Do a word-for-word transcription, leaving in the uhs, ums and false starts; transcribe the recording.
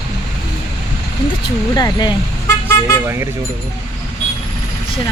എന്ത് ചൂടല്ലേ? ശരി, ഭയങ്കര ചൂട്. പക്ഷെ.